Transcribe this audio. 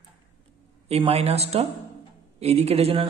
এই মাইনাসটা এইদিকে রেজোন্যান্স।